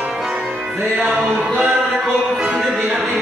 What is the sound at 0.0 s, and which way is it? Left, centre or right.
Music, centre.